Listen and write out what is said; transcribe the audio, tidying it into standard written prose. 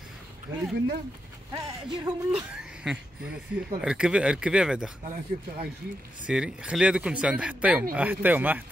هذه قلنا ديرهم الله. ركبي ركبي بعدا. طلع نشوف غايجي. سيري خلي هذوك المساند، حطيهم حطيهم.